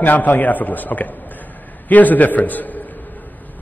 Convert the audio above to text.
Now I'm telling you effortless. Okay. Here's the difference.